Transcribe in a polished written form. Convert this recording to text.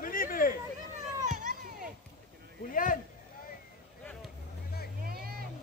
Felipe. Julián.